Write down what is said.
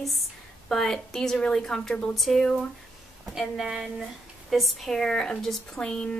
But these are really comfortable too. And then this pair of just plain